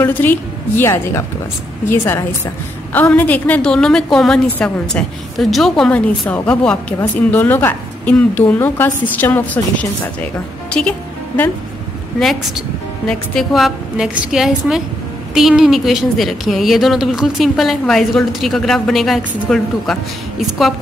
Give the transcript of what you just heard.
3, ये आ जाएगा आपके पास ये सारा हिस्सा। अब हमने देखना है दोनों में कॉमन हिस्सा कौन सा है, तो जो कॉमन हिस्सा होगा वो आपके पास इन दोनों का system of solutions आ जाएगा। ठीक है, डन। नेक्स्ट देखो आप, नेक्स्ट क्या है इसमें तीन इक्वेशंस दे रखी हैं। ये दोनों तो बिल्कुल सिंपल है, y = 3 का ग्राफ बनेगा, x = 2 का। इसको आपको